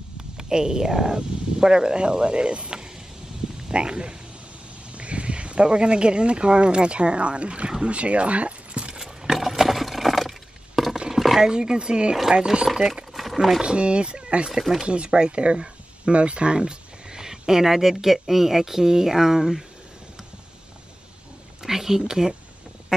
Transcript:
A whatever the hell that is thing. But we're gonna get in the car and we're gonna turn it on. I'm gonna show y'all how. As you can see, I just stick my keys. I stick my keys right there most times. And I did get me a key. I can't get.